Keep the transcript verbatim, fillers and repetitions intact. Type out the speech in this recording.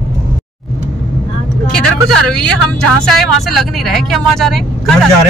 किधर को जा रहे हो? ये हम जहाँ से आए वहां से लग नहीं रहा है कि हम वहां जा रहे हैं। कहाँ जा रहे हैं?